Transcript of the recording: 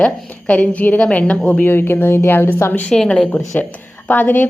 കരിഞ്ജീരകം എണ്ണം ഉപയോഗിക്കുന്നതിൻ്റെ ആ ഒരു സംശയങ്ങളെക്കുറിച്ച്. അപ്പോൾ അതിനെ.